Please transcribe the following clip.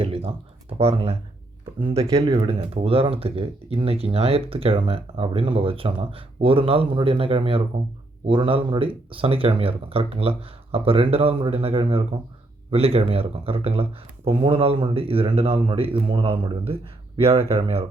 கேள்வி தான். இப்போ பாருங்களேன், இந்த கேள்வியை விடுங்க. இப்போ உதாரணத்துக்கு இன்றைக்கி ஞாயிற்றுக்கிழமை அப்படின்னு நம்ம வச்சோம்னா ஒரு நாள் முன்னாடி என்ன கிழமையாக இருக்கும்? ஒரு நாள் முன்னாடி சனிக்கிழமையாக இருக்கும், கரெக்டுங்களா? அப்போ 2 நாள் முன்னாடி என்ன கிழமையாக இருக்கும்? வெள்ளிக்கிழமையாக இருக்கும், கரெக்டுங்களா? இப்போ 3 நாள் முன்னாடி, இது 2 நாள் முன்னாடி, இது 3 நாள் முன்னாடி வந்து வியாழக்கிழமையாக இருக்கும்.